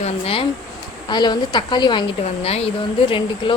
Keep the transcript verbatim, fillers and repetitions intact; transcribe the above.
வந்தேன். அதில் வந்து தக்காளி வாங்கிட்டு வந்தேன். இது வந்து ரெண்டு கிலோ.